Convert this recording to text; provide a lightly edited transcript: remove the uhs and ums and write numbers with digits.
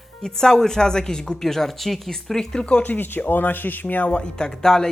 I cały czas jakieś głupie żarciki, z których tylko oczywiście ona się śmiała i tak dalej.